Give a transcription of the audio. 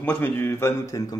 Moi je mets du Van Houten comme